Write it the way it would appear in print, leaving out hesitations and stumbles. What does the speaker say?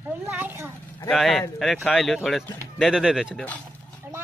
का है? अरे खा लियो थोड़े से, दे दो, दे दो, अच्छा दो।